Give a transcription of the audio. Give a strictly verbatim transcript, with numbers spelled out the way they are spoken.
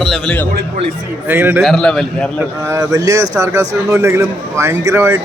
എങ്ങനെയുണ്ട്? ആ, വലിയ സ്റ്റാർ കാസ്റ്റ് ഒന്നും ഇല്ലെങ്കിലും ഭയങ്കരമായിട്ട്.